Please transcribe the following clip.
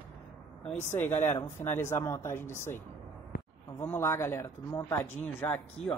Então é isso aí, galera. Vamos finalizar a montagem disso aí. Então vamos lá, galera. Tudo montadinho já aqui, ó.